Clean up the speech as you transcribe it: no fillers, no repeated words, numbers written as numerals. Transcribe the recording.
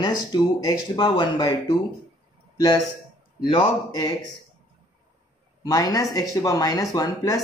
Minus 2 x to the power 1 by 2 plus log x minus x to the power minus 1 plus.